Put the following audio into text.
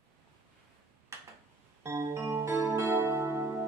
(no speech)